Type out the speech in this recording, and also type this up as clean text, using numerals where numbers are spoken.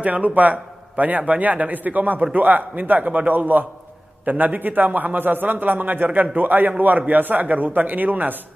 Jangan lupa banyak-banyak dan istiqomah berdoa, minta kepada Allah. Dan Nabi kita Muhammad SAW telah mengajarkan doa yang luar biasa agar hutang ini lunas.